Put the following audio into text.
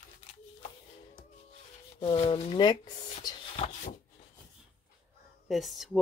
Next, this